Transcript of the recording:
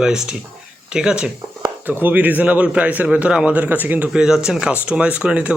ডিভাইসটি, ঠিক আছে? তো খুবই রিজনেবল প্রাইসের ভেতরে আমাদের কাছে কিন্তু পেয়ে যাচ্ছেন, কাস্টমাইজ করে নিতে।